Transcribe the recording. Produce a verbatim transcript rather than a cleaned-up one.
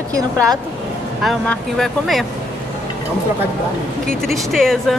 Aqui no prato. Aí o Marquinhos vai comer. Vamos trocar de prato. Que tristeza.